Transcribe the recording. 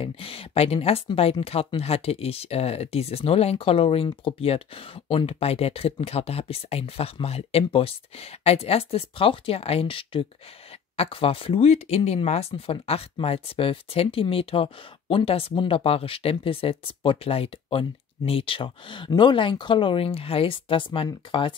Bei den ersten beiden Karten hatte ich dieses No-Line Coloring probiert und bei der dritten Karte habe ich es einfach mal embossed. Als erstes braucht ihr ein Stück Aquafluid in den Maßen von 8 x 12 cm und das wunderbare Stempelset Spotlight on Nature. No-Line Coloring heißt, dass man quasi